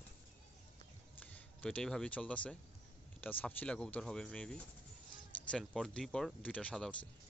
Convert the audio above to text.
তো এটাই ভাবেই চলতেছে। এটা সাপচিলা কবুতর হবে মেবি। দেখছেন পর দুই পর দুইটা সাদা উঠছে।